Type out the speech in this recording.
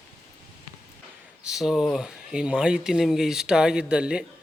So ಈ ಮಾಹಿತಿ ನಿಮಗೆ ಇಷ್ಟ ಆಗಿದ್ದಲ್ಲಿ.